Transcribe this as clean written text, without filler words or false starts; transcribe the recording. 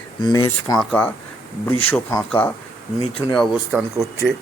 মেষ ফাঁকা, বৃষ ফাঁকা, মিথুনে অবস্থান করছে।